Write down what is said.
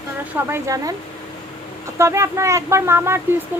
আপনারা সবাই জানেন। তবে আপনারা একবার মামাআর্থ ইউজ করলে।